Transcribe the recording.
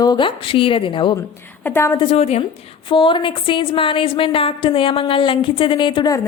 ലോക ക്ഷീരദിനവും. 10-ാമത്തെ ചോദ്യം, foreign exchange management act നിയമങ്ങൾ ലംഘിച്ചതിനെ തുടർന്ന്